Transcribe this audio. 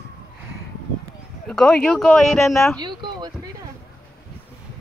Go, you go, Aiden, now. You go with Rita.